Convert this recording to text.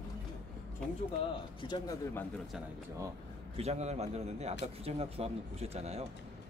정조가 규장각을 만들었잖아요, 그죠? 규장각을 만들었는데 아까 규장각 주합루 보셨잖아요.